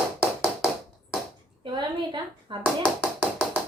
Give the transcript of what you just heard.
এবার আমি এটা হাত দিয়ে।